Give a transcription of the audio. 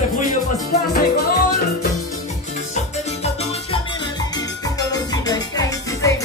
Julio Pastaza, Ecuador.